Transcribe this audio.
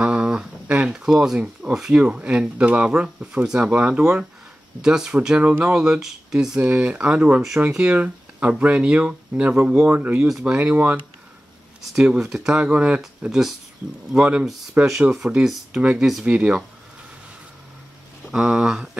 And clothing of you and the lover, for example underwear. Just for general knowledge, these underwear I'm showing here are brand new, never worn or used by anyone, still with the tag on it. I just bought them special for this to make this video.